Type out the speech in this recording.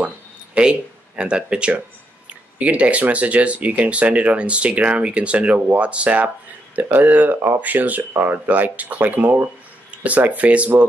Hey, and that picture. You can text messages, you can send it on Instagram, you can send it on WhatsApp. The other options are like to click more. It's like Facebook.